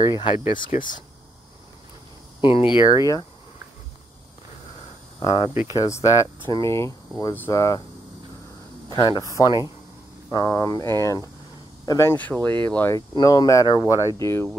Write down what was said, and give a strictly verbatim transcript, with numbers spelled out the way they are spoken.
Hibiscus in the area, uh, because that to me was uh, kind of funny. Um, and eventually, like, no matter what I do